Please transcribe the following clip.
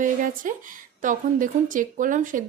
হয়ে গেছে। তখন দেখুন চেক করলাম সেদ্ধ।